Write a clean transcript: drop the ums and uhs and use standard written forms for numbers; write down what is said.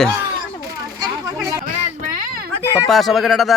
পাপ্পা সবাইকে টাটা।